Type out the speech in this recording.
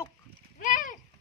Where?